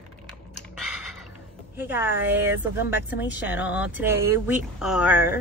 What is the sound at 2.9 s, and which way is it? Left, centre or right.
Speech, left.